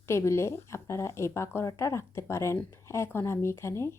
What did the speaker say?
টেবিলে আপনারা এই পাকোড়াটা রাখতে পারেন। এখন আমি এখানে